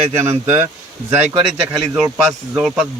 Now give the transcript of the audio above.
त्याच्यानंतर जायकवाडीच्या खाली जवळपास जवळपास.